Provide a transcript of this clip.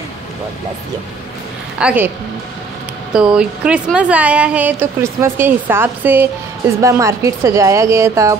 God bless you. Okay, तो Christmas आया है तो क्रिसमस के हिसाब से इस बार मार्केट सजाया गया था।